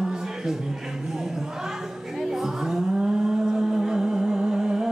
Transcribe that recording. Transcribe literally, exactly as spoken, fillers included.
Conmigo.